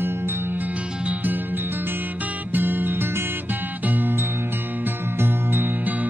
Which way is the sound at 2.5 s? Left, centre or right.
Right.